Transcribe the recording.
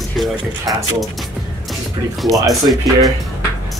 Here like a castle, which is pretty cool. I sleep here.